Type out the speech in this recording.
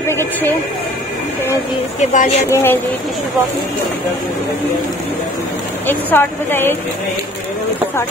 रुपये के 6 जी। इसके बाद ये है जी टिश्यू बॉक्स, 160 रुपये का एक, 160।